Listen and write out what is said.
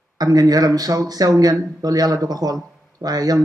Am ngeen yaram sew sew ngeen, loolu Yàlla du ko xool, waaye.